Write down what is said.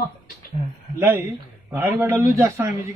लाई घरबाट लुजा स्वामीजी।